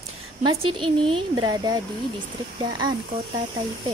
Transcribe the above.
Masjid ini berada di distrik Daan, Kota Taipei.